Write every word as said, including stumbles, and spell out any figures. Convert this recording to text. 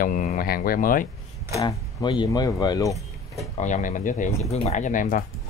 Dòng hàng que mới à, mới gì mới về luôn. Còn dòng này mình giới thiệu khuyến mãi cho anh em thôi.